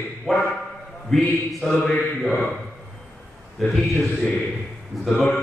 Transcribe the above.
What we celebrate here, the Teachers' Day, is the birthday.